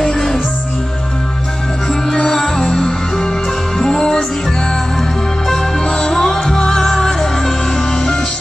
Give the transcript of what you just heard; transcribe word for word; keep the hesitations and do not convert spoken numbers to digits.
Găsi când mă aud muzica mă omoară.